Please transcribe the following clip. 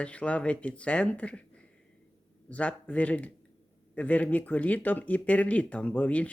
Зайшла в Епіцентр за вермікулітом і перлітом, бо він.